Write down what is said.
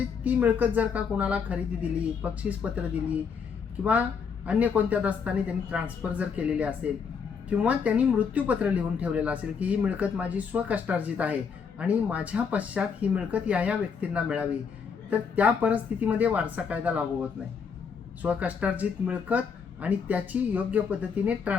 ती मिळकत जर का कोणाला खरेदी दिली, बक्षीसपत्र दिली किंवा अन्य कोणत्या दस्ताने त्यांनी ट्रान्सफर जर केलेले असेल किंवा त्यांनी मृत्यूपत्र लिहून ठेवलेलं असेल की ही मिळकत माझी स्वकष्टार्जित आहे आणि माझ्या पश्चात ही मिळकत या या व्यक्तींना मिळावी, तर त्या परिस्थितीमध्ये वारसा कायदा लागू होत नाही. स्वकष्टार्जित मिळकत आणि त्याची योग्य पद्धतीने.